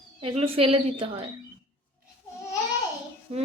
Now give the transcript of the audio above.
এগুলো ফেলে দিতে হয়।